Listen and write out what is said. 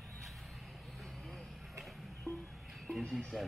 Izzy said.